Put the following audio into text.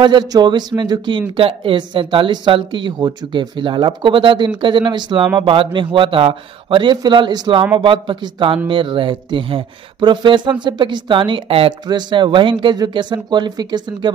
2024 में जो कि इनका एज 47 साल की हो चुके हैं। फिलहाल आपको बता दें इनका जन्म इस्लामाबाद में हुआ था और ये फिलहाल इस्लामाबाद पाकिस्तान में रहते हैं। प्रोफेशन से पाकिस्तानी एक्ट्रेस हैं। वहीं इनके एजुकेशन क्वालिफिकेशन के।